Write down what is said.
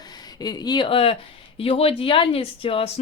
І його діяльність.